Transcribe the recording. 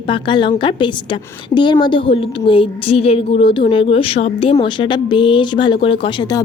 পাকা লঙ্কার পেস্টটা দিয়ে এর মধ্যে হলুদ, জিরের গুঁড়ো, ধনের গুঁড়ো সব দিয়ে মশলাটা বেশ ভালো করে কষাতে হবে।